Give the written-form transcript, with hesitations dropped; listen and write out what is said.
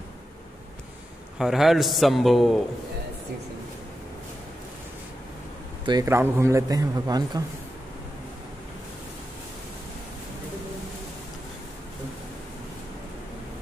हर हर शंभो। तो एक राउंड घूम लेते हैं भगवान का।